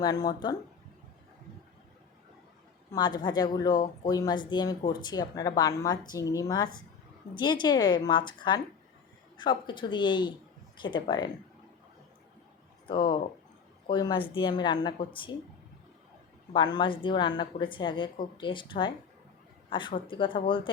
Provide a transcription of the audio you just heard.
মতন। মাছ ভাজাগুলো কই মাছ দিয়ে আমি করছি, আপনারা বান মাছ, চিংড়ি মাছ, যে যে মাছ খান সব কিছু দিয়েই খেতে পারেন। তো কই মাছ দিয়ে আমি রান্না করছি, বান মাছ দিয়েও রান্না করেছি আগে, খুব টেস্ট হয়। আর সত্যি কথা বলতে।